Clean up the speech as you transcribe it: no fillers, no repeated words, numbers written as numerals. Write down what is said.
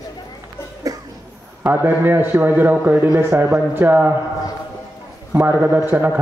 आदरणीय शिवाजीराव कर्डिले साहेबांच्या मार्गदर्शनाखाली.